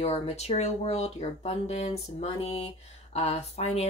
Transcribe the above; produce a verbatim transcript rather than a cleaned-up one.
Your material world, your abundance, money, uh, finance.